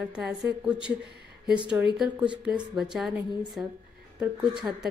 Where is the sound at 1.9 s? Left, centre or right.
Centre.